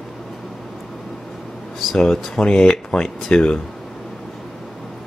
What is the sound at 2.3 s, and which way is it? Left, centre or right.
Speech, left.